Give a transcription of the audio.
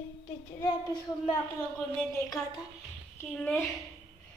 पिछले एपिसोड में आप लोगों ने देखा था कि मैं।